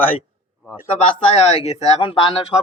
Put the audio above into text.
ভাই, এটা বাচ্চাই হয়ে গেছে এখন বানের সব।